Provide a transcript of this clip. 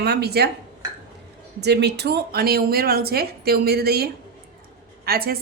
એમાં બીજા જે મીઠું અને ઉમેરવાનું છે તે ઉમેરી દઈએ. આ છે.